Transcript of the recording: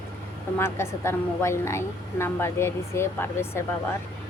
তো মার কাছে তার মোবাইল নাই, নাম্বার দিয়ে দিছে পারভেজের বাবার।